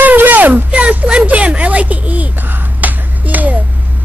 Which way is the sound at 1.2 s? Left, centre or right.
Right.